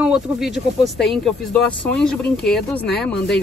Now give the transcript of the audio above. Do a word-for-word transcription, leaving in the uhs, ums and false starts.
Um outro vídeo que eu postei em que eu fiz doações de brinquedos, né? Mandei